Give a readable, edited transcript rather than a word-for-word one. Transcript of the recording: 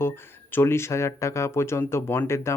40,000 টাকা পর্যন্ত বন্ডের দাম।